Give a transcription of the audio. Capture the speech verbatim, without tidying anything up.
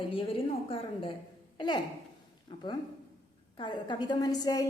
വലിയവരും നോക്കാറുണ്ട്, അല്ലേ? അപ്പം കവിത മനസ്സിലായി.